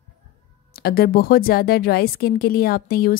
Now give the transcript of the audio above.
अगर बहुत ज़्यादा ड्राई स्किन के लिए आपने यूज़